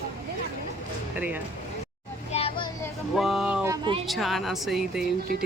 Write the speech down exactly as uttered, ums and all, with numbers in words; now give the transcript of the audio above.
अरे यार, वाव, खूप छान असं इथे.